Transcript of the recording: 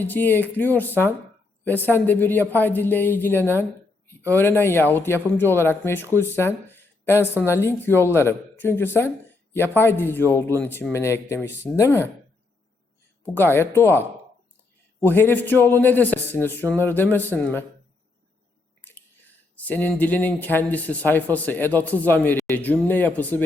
Dilciyi ekliyorsan ve sen de bir yapay dille ilgilenen, öğrenen yahut yapımcı olarak meşgulsen ben sana link yollarım. Çünkü sen yapay dilci olduğun için beni eklemişsin, değil mi? Bu gayet doğal. Bu herifçioğlu ne desiniz şunları demesin mi? Senin dilinin kendisi, sayfası, edatı zamiri, cümle yapısı.